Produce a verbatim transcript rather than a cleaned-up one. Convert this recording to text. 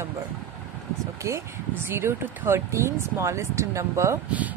Number. Okay, zero to thirteen smallest number.